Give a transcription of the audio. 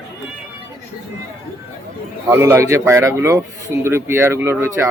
ভালো লাগছে পায়রাগুলো, সুন্দরী পেয়ারগুলো রয়েছে।